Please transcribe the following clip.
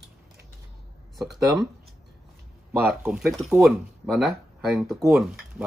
ស្លឹកខ្ទឹមបាទកុំភ្លេចត្រកួនបាទណាហើយត្រកួន។